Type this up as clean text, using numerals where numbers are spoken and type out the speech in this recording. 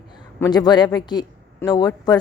म्हणजे बऱ्यापैकी 90.